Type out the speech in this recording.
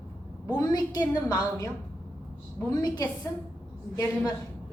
못 믿겠는 마음이요? 못 믿겠음? 예를 들면.